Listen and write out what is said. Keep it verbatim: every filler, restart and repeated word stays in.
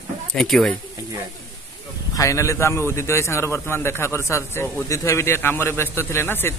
Thank you ଭାଇ। Finally ତ ଆମେ ଉଦିତ ଭାଇ ସାଙ୍ଗରେ ବର୍ତ୍ତମାନ ଦେଖା କରିସାରିଛେ। ଉଦିତ ଭାଇ ବି ଟିକେ କାମରେ ବ୍ୟସ୍ତ ଥିଲେ ନା। ସେ।